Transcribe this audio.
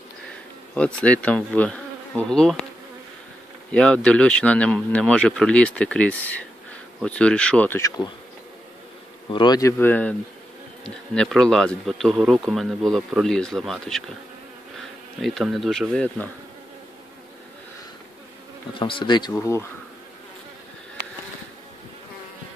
От сидить там в углу. Я дивлюсь, що вона не може пролізти крізь оцю рішоточку. Вроді би не пролазить, бо того року в мене була пролізла маточка. Ну і там не дуже видно. А там сидить в углу.